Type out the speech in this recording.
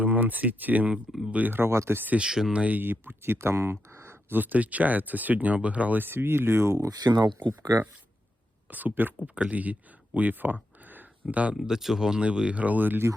Ман Сіті вигравати все, що на її путі там зустрічається. Сьогодні обіграли Севілью, фінал Кубка, Суперкубка Ліги УЄФА. Да, до цього вони виграли Лігу.